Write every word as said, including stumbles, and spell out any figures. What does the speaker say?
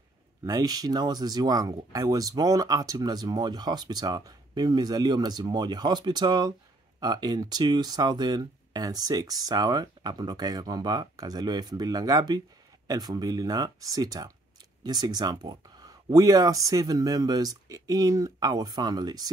Naishi na wazazi wangu. I was born at Mnazi Mmoja Hospital. Mimi nimezaliwa Mnazi Mmoja Hospital uh, in two thousand six. Sawa, hapo ndo kaeka kwamba kazaliwa elfu mbili na ngapi? Elfu mbili na sita. Just example. We are seven members in our family.